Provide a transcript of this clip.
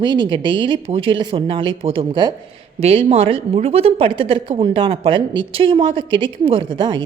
நீங்கள் டெய்லி பூஜையில் சொன்னாலே போதுங்க. வேல்மாறல் முழுவதும் படித்ததற்கு உண்டான பலன் நிச்சயமாக கிடைக்குங்கிறது தான்.